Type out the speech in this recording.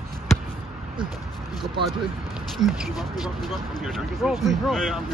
Go Padre. Move up, move up, move up. I'm here now. Roll, please roll. Yeah, I'm here.